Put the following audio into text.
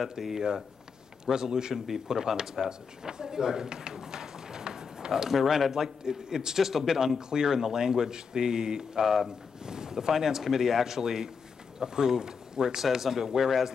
That the resolution be put upon its passage. Second. Mayor Ryan, I'd like, it's just a bit unclear in the language. The Finance Committee actually approved where it says under whereas